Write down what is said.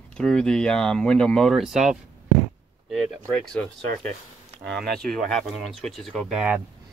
Through the window motor itself, it breaks a circuit. That's usually what happens when switches go bad.